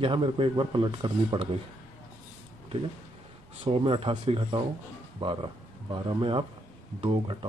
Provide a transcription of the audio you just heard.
यहाँ मेरे को एक बार पलट करनी पड़ गई, ठीक है। 100 में 88 घटाओ 12, 12 में आप 2 घटाओ।